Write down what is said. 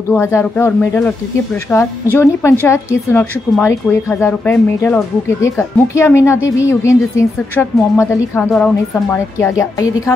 2000 रुपए और मेडल और तृतीय पुरस्कार जोनी पंचायत की सोनाक्षी कुमारी को 1000 रुपए मेडल और बुके देकर मुखिया मीना देवी, योगेंद्र सिंह, शिक्षक मोहम्मद अली खान द्वारा उन्हें सम्मानित किया गया। ये दिखा।